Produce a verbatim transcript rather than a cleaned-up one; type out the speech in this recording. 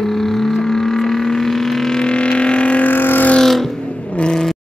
(no speech)